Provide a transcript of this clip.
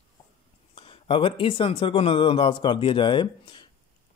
अगर इस सेंसर को नज़रअंदाज कर दिया जाए।